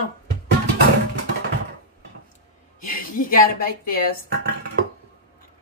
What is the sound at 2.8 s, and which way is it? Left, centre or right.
Speech, left.